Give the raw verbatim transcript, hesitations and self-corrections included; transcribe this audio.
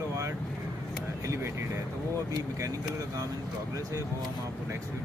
Ward elevated है, तो वो अभी मैकेनिकल का काम इन प्रोग्रेस है, वो हम आपको नेक्स्ट।